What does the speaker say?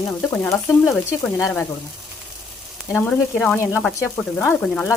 எண்ணெய் விட்டு கொஞ்சம் நல்லா சிம்மில் வச்சு கொஞ்சம் நேரம் வேக விடுங்க. ஏன்னா முருங்கைக்கீரை ஆனியன்லாம் பச்சையாக போட்டுக்கிறோம், அது கொஞ்சம் நல்லா.